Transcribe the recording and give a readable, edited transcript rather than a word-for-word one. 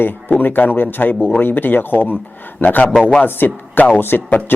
ผู้อำนวยการโรงเรียนชัยบุรีวิทยาคมนะครับ บอกว่าศิษย์เก่าศิษย์ปัจจุ